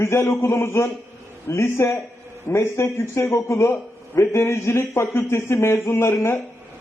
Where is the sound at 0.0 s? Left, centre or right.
Left.